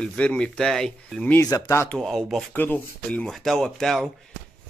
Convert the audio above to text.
ال vermi بتاعي الميزة بتاعته أو بفقده المحتوى بتاعه.